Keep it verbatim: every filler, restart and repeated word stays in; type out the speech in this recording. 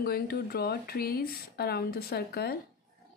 I'm going to draw trees around the circle.